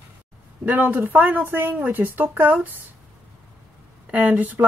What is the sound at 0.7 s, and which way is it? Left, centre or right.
Speech, right.